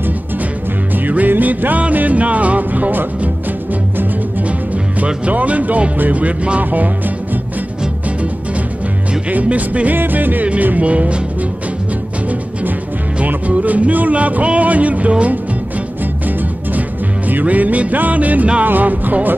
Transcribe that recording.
You ran me down and now I'm caught. But darling, don't play with my heart. You ain't misbehaving anymore. Gonna put a new lock on your door. You ran me down and now I'm caught.